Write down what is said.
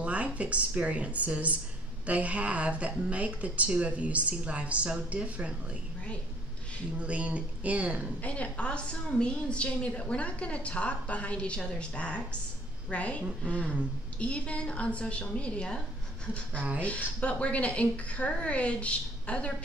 Life experiences they have that make the two of you see life so differently. Right. You lean in. And it also means, Jaimee, that we're not going to talk behind each other's backs, right? Mm-mm. Even on social media. Right. But we're going to encourage other